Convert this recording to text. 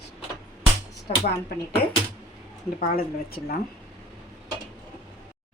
Stove on பண்ணிவிட்டு இந்த பால் இதில் வச்சிடலாம்.